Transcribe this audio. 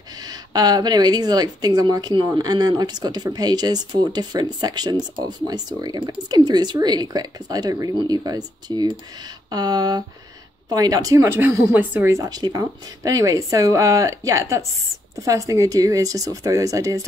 But anyway, these are like things I'm working on, and then I've just got different pages for different sections of my story. I'm going to skim through this really quick because I don't really want you guys to find out too much about what my story is actually about. But anyway, so yeah, that's the first thing I do, is just sort of throw those ideas